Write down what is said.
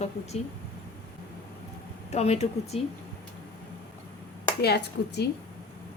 কুচি, টমেটো কুচি, পেঁয়াজ কুচি।